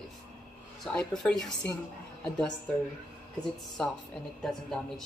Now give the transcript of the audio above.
So I prefer using a duster because it's soft and it doesn't damage.